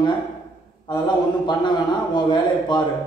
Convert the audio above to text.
அதெல்லாம் ஒன்றும் பண்ண வேணாம், உன் வேலையை பாரு.